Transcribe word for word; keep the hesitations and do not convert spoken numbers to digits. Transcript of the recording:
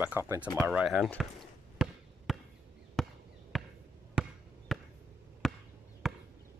Back up into my right hand.